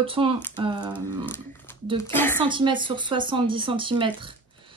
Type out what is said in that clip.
Coton de 15 cm sur 70 cm.